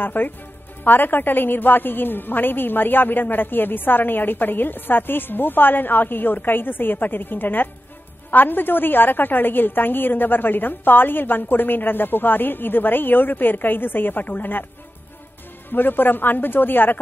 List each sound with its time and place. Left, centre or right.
0.0 s a woman's voice: left
15.7 s speech: left